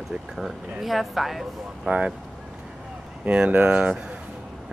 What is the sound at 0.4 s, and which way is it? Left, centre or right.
Speech, centre.